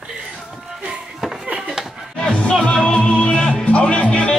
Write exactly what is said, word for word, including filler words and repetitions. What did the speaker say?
Solo una, a una que me